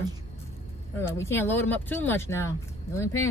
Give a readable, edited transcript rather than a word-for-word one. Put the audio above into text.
We can't load them up too much now. You ain't paying.